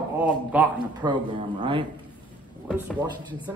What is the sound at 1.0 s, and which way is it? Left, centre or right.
Speech, centre.